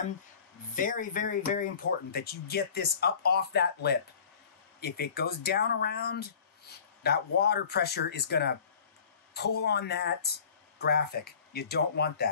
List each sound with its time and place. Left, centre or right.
0.7 s speech: left